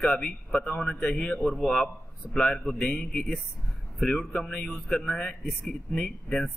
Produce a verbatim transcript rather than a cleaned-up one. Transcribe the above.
का भी पता होना चाहिए और वो आप सप्लायर को दें कि इस फ्लूइड को हमने यूज़ करना है, इसकी इतनी डेंसिटी।